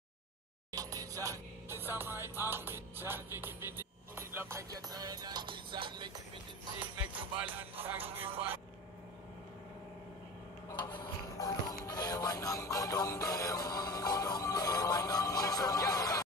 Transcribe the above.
This is my ambition to give it the love, make you turn and twist and make it the make you balance and give. Go down there, wine and go down there, go down there, wine and go down there.